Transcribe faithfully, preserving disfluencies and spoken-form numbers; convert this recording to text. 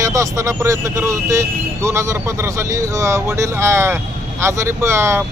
असताना प्रयत्न करत होते. दोन हजार पंधरा साली अ, वडील आ, आजारी प-